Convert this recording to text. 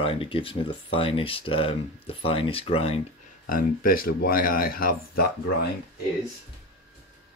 It gives me the finest grind. And basically why I have that grind is